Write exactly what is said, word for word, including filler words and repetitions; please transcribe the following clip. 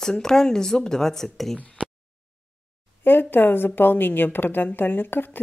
Центральный зуб двадцать три. Это заполнение пародонтальной карты.